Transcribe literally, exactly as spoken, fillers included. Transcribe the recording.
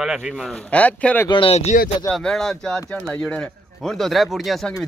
इत्थे रखना जी चाचा, मैं चार चन लाई ओड़े ने। हुन दो त्रै पुड़ियां असां।